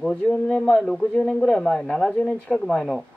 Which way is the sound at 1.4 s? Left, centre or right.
Centre.